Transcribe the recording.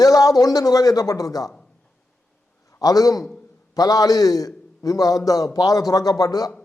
ஏதாவது ஒன்று நிறைவேற்றப்பட்டிருக்கா? அதுவும் பலாலி அந்த பாதை துறக்கப்பட்டு.